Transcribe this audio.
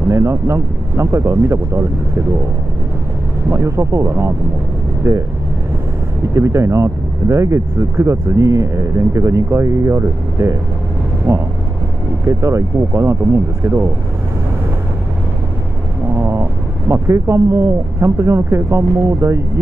ね、何回か見たことあるんですけど、まあ良さそうだなと思って行ってみたいなと思って、来月9月に連休が2回あるんで、まあ行けたら行こうかなと思うんですけど、まあ景観も、キャンプ場の景観も大事。